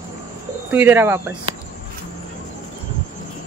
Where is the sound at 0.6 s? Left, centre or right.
Centre.